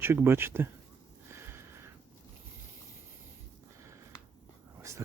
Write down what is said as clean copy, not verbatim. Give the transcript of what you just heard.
Бачите? Ось.